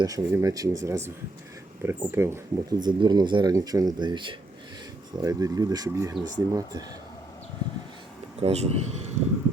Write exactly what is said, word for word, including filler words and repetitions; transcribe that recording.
Що в Німеччині зразу прикупив, бо тут задурно зараз нічого не дають. Зараз йдуть люди, щоб їх не знімати. Покажу.